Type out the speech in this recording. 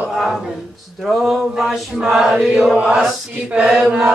Amen. Zdrowaś Maryjo, łaski pełna,